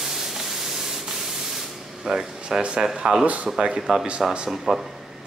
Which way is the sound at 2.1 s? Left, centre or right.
Centre.